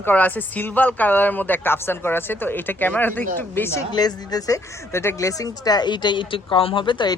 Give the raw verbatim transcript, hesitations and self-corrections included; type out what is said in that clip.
করা আছে, সিলভার কালারের মধ্যে একটা আফসান করা আছে। তো এটা ক্যামেরাতে একটু বেশি গ্লেজ দিতেছে, তো এটা গ্লেসিংটা এইটা একটু কম হবে। তো।